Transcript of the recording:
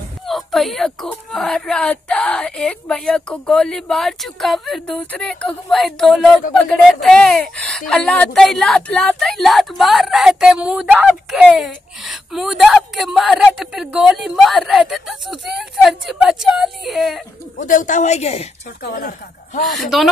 वो भैया को मार रहा था, एक भैया को गोली मार चुका, फिर दूसरे को भाई दो लोग पकड़े थे, लात ही लात लात ही लात मार रहे थे, मुंह दाब के मार रहे थे, फिर गोली मार रहे थे, तो सुशील सर जी बचा लिए। वो देवता हो गए। दोनों।